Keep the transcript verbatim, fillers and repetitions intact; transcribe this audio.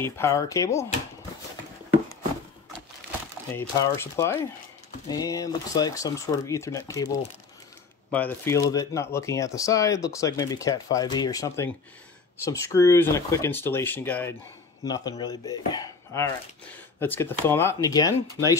Power cable, a power supply, and looks like some sort of Ethernet cable by the feel of it. Not looking at the side, looks like maybe cat five E or something. Some screws and a quick installation guide. Nothing really big. All right, let's get the film out. And again, nice.